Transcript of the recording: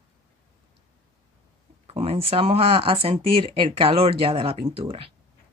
Comenzamos a sentir el calor ya de la pintura.